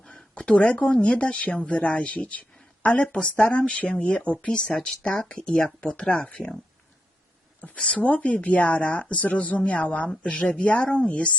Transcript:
którego nie da się wyrazić, ale postaram się je opisać tak, jak potrafię. W słowie wiara zrozumiałam, że wiarą jest